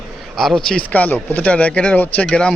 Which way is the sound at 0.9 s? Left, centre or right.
Left.